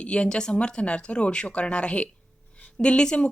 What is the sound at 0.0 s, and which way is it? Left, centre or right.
A woman's voice, left.